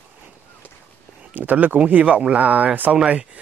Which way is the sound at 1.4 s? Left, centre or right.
Right.